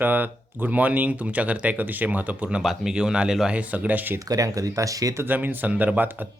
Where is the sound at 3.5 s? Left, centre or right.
Right.